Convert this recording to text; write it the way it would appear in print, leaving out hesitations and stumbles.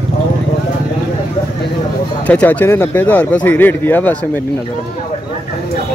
अच्छा, चाचे ने 90,000 रुपये सही रेट किया वैसे मेरी नज़र में।